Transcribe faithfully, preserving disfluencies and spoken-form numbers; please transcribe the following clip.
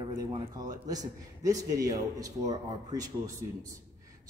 They want to call it. Listen, this video is for our preschool students.